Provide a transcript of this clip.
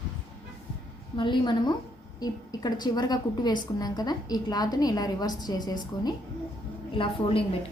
మళ్ళీ మనము ఇక్కడ చివరిగా కుట్టు వేసుకున్నాం కదా, ఈ క్లాత్ని ఇలా రివర్స్ చేసేసుకొని ఇలా ఫోల్డింగ్.